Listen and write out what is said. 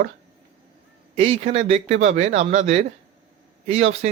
এইখানে দেখতে পাবেন আপনাদের এই অপশন।